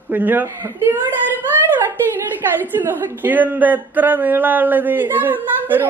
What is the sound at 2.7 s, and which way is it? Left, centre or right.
Speech, right.